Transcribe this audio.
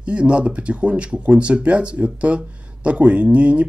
И надо потихонечку, конь c5 это такой не